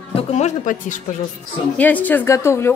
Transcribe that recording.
Только можно потише, пожалуйста. Я сейчас готовлю.